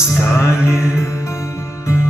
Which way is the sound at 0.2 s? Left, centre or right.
Left.